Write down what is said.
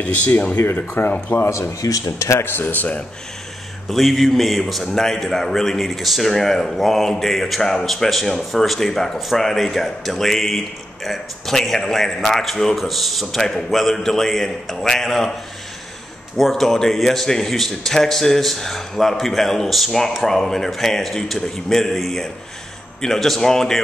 As you see, I'm here at the Crowne Plaza in Houston, Texas, and believe you me, it was a night that I really needed, considering I had a long day of travel, especially on the first day back on Friday. Got delayed. Plane had to land in Knoxville because some type of weather delay in Atlanta. Worked all day yesterday in Houston, Texas. A lot of people had a little swamp problem in their pants due to the humidity, and you know, just a long day.